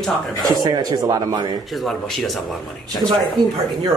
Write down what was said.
Talking about? She's saying that she has a lot of money. She has a lot of money. She does have a lot of money. She can buy a theme park in Europe.